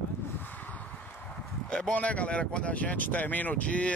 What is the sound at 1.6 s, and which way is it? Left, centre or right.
Speech, centre.